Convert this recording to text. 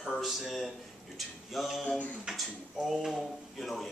Person, you're too young, you're too old, you know, your